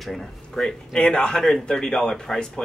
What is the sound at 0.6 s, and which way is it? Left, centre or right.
Speech, centre.